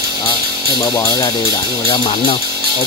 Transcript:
Đó, cái mỡ bò nó ra đều đặn và ra mạnh không?